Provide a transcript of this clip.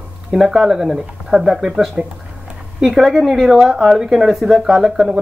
ಇನ್ನು ಕಾಲಗಣನೆ. 14ನೇ ಪ್ರಶ್ನೆ, ಈ ಕೆಳಗೆ ನೀಡಿರುವ ಆಳ್ವಿಕೆ ನಡೆಸಿದ ಕಾಲಕ್ಕನುಗುಣ.